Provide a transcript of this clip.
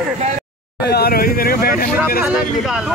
यार भाई मेरे को बैठने।